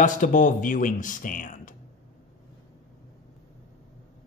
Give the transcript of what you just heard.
Adjustable viewing stand.